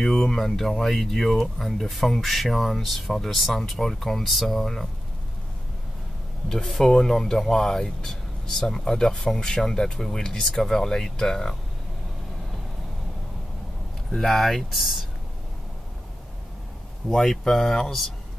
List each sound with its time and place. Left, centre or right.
0.0 s speech: centre
6.5 s speech: centre
14.1 s speech: centre
17.1 s speech: centre